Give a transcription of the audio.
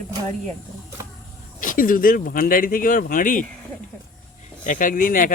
ভারী একদম। কি দুধের ভান্ডারি থেকে এবার ভাঁড়ি, এক একদিন এক।